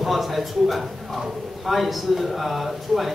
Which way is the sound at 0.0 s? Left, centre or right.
Centre.